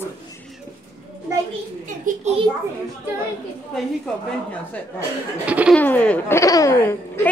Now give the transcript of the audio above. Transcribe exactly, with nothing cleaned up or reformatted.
Like eat, eat, eat, Hey, he come in here and sat down.